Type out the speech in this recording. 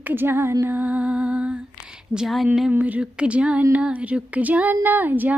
जाना, जानम रुक जाना, रुक जाना।